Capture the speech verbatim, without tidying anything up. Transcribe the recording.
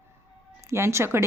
यांच्याकडे.